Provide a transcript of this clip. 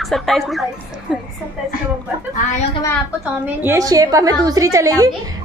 27 27 नवंबर। हाँ, क्योंकि मैं आपको चाउमीन ये शेप हमें दूसरी चलेगी।